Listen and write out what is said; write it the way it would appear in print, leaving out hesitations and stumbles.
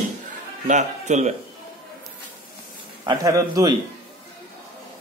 না, চলবে। 18 2।